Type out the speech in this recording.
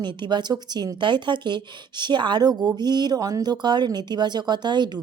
নেতিবাচক চিন্তায় থাকে, সে আরও গভীর অন্ধকার নেতিবাচকতায় ডুবে।